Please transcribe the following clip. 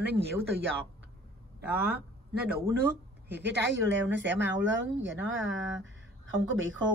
Nó nhiễu từ giọt đó, nó đủ nước thì cái trái dưa leo nó sẽ mau lớn và nó không có bị khô.